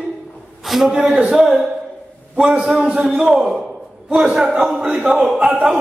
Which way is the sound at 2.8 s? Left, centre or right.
Centre.